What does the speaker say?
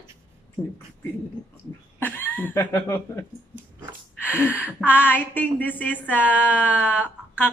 I think this is.